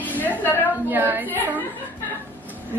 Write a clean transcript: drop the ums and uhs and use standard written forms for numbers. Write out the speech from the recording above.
Яйца.